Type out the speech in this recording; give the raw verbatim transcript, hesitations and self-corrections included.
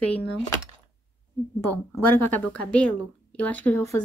Feio, não. Bom, agora que eu acabei o cabelo, eu acho que eu já vou fazer.